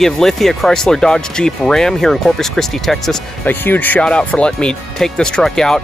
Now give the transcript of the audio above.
Give Lithia Chrysler Dodge Jeep Ram here in Corpus Christi, Texas, a huge shout out for letting me take this truck out.